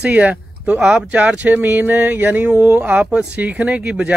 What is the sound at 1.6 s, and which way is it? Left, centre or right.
Speech, right.